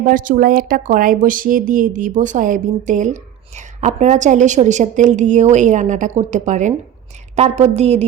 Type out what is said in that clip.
এবার চুলায় একটা কড়াই বসিয়ে দিয়ে দিব সয়াবিন তেল। আপনারা চাইলে সরিষার তেল দিয়েও এই রান্নাটা করতে পারেন। তারপর দিয়ে দিব।